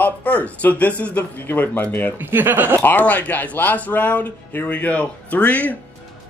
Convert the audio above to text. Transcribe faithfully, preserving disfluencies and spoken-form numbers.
Up first. So this is the, get away from my man. All right, guys, last round. Here we go. Three,